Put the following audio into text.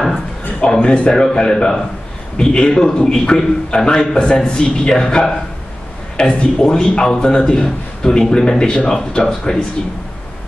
Or ministerial caliber be able to equate a 9% CPF cut as the only alternative to the implementation of the Jobs Credit Scheme?